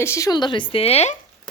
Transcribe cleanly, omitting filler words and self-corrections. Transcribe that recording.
বেশি সুন্দর হয়েছে।